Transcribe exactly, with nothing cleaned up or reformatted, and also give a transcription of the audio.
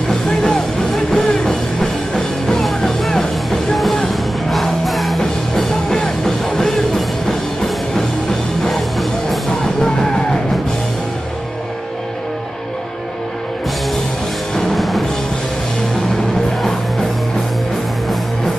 (no speech)